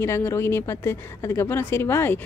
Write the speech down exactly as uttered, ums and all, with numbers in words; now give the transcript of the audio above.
ரோஹிணியை பார்த்து. அதுக்கப்புறம் சரி வா.